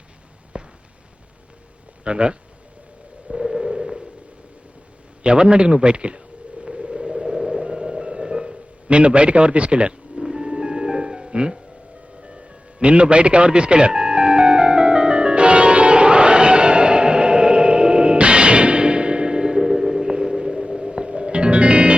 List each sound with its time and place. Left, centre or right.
0.5 s a sound: right
2.0 s a man's voice: right
3.3 s radio: centre
5.2 s a man's voice: right
6.7 s music: right
8.9 s a man's voice: right
10.2 s music: centre
12.8 s a man's voice: right
13.9 s music: right